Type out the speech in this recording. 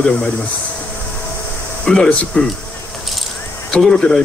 では参ります。うなれ疾風、届けない。